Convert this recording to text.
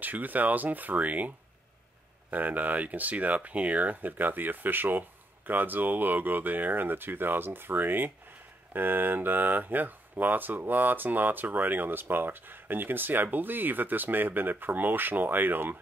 2003, and you can see that up here. They've got the official Godzilla logo there and the 2003, and yeah, lots and lots of writing on this box. And you can see, I believe that this may have been a promotional item.